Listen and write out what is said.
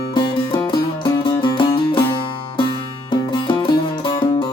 (no speech)